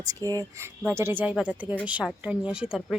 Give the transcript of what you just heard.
আজকে বাজারে যাই, বাজার থেকে আগে শার্টটা নিয়ে আসি, তারপরে।